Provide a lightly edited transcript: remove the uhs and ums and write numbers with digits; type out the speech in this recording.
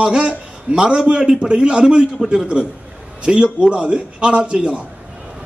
மரபு அடிப்படையில் அனுமதிக்கப்பட்டிருக்கிறது. செய்யக்கூடாது, ஆனால் செய்யலாம்.